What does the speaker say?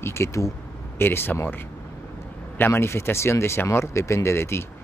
Y que tú eres amor. La manifestación de ese amor depende de ti.